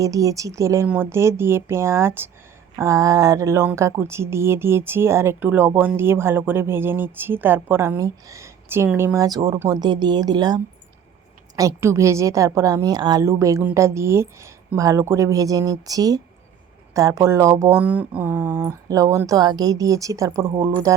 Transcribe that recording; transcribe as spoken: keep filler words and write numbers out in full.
দিয়েছি তেলের মধ্যে, দিয়ে পেঁয়াজ আর লঙ্কা কুচি দিয়ে দিয়েছি আর একটু লবণ দিয়ে ভালো করে ভেজে নিচ্ছি। তারপর আমি চিংড়ি মাছ ওর মধ্যে দিয়ে দিলাম, একটু ভেজে তারপর আমি আলু বেগুনটা দিয়ে ভালো করে ভেজে নিচ্ছি। তারপর লবণ লবণ তো আগেই দিয়েছি, তারপর হলুদ আর।